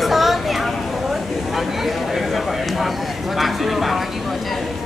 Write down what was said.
Ya ampun. Lagi.